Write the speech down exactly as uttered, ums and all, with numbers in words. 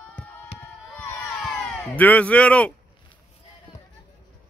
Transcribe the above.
Deux zéro.